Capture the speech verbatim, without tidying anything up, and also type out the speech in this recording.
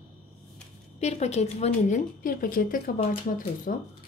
bir paket vanilin, bir paket de kabartma tozu.